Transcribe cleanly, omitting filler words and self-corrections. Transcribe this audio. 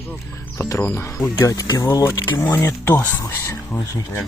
Патрона. У дядьки Володьки монітос ось лежить.